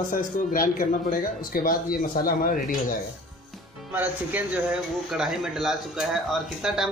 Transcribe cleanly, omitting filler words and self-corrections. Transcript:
थोड़ा सा इसको ग्राइंड करना पड़ेगा, उसके बाद ये मसाला हमारा रेडी हो जाएगा। हमारा चिकन जो है वो कढ़ाई में डला चुका है और कितना टाइम।